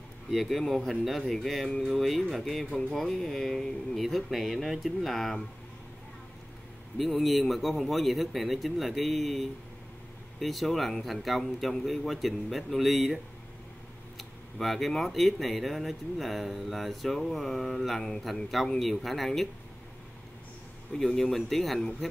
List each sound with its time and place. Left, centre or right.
0.3 s speech: centre
7.0 s speech: centre
20.9 s speech: centre